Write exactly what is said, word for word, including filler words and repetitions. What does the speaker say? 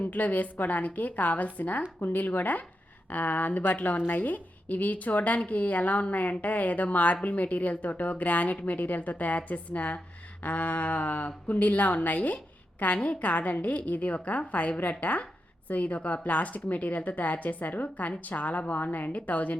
ఇంట్లో వేసుకోవడానికి కావలసిన కుండీలు కూడా అందుబాటులో ఉన్నాయి. ఇవి చూడడానికి ఎలా ఉన్నాయంటే ఏదో మార్బుల్ మెటీరియల్ తోటో గ్రానైట్ మెటీరియల్తో తయారు చేసిన కుండీల్లా ఉన్నాయి. కానీ కాదండి, ఇది ఒక ఫైబర్ అట్ట. సో ఇది ఒక ప్లాస్టిక్ మెటీరియల్తో తయారు చేశారు. కానీ చాలా బాగున్నాయండి. థౌజండ్.